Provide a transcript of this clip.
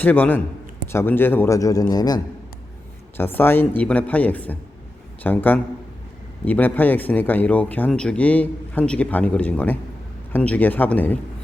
7번은 자, 문제에서 뭐라 주어졌냐면 자, sin 2분의 파이 x. 자, 그러니까 2분의 파이 x니까 이렇게 한 주기, 한 주기 반이 그려진 거네. 한 주기에 4분의 1.